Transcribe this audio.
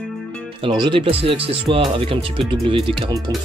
Alors je déplace les accessoires avec un petit peu de WD-40 pour me